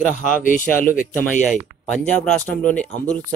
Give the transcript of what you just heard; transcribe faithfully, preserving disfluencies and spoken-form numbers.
ఆగ్రహావేశాలు వ్యక్తమయ్యాయి. పంజాబ్ రాష్ట్రంలోని అమృత్సర్.